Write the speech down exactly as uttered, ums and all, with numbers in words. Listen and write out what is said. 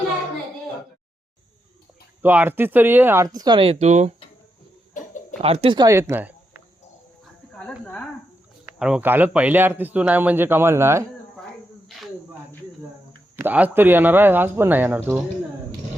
तू आरतीच तरी ये. आरतीच का नाही येत तू? आरतीच का येत नाही? अरे मग कालच पहिल्या आरतीच तू नाही म्हणजे कमाल नाही. तर आज तरी येणार आहे, आज पण नाही येणार तू.